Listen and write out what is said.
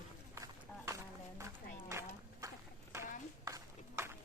มาแล้วนะคะ